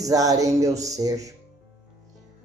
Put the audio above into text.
Em meu ser.